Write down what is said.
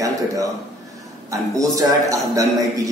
Calcutta, and post that I have done my PG.